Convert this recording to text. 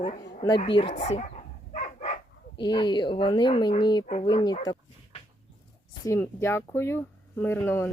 На бірці. І вони мені повинні так. Всім дякую, мирного.